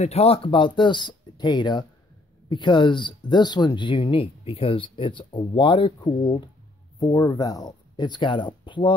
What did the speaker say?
To talk about this Tayda because this one's unique because it's a water-cooled 4-valve. It's got a plug.